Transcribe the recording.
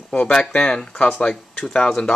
Well, back then, cost like $2,000.